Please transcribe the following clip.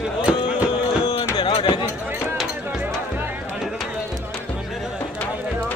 अंधेरा हो रहा है जी।